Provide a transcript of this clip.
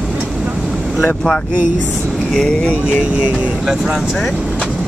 Le Paris. Yeah. Le Français?